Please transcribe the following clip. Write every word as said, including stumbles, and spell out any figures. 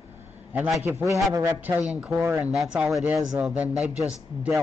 And like if we have a reptilian core and that's all it is, well, then they've just dealt.